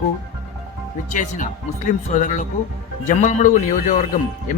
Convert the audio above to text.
విచ్చేసిన ముస్లిం సోదరులకు జమ్మలమడుగు నియోజకవర్గం.